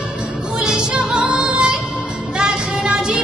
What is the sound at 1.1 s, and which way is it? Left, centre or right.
Music, right.